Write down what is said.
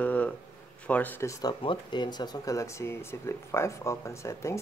Force desktop mode in Samsung Galaxy Z Flip 5, open settings.